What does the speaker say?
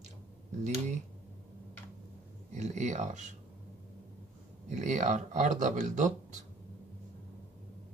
لل AR. ال AR R double dot.